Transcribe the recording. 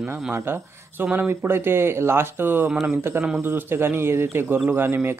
మాట. సో మనం ఇప్పుడైతే లాస్ట్ మనం ఇంతకన్నా ముందు చూస్తే కానీ ఏదైతే గొర్రెలు కానీ మేక.